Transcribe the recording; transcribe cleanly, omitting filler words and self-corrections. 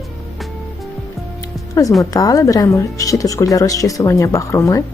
Розмотали, беремо щіточку для розчісування бахроми.